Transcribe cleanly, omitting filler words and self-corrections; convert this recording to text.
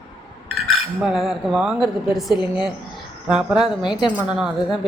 ரொம்ப அழகாக இருக்குது. வாங்குறது பெருசு இல்லைங்க, ப்ராப்பராக அதை மெயின்டைன் பண்ணணும், அதுதான்.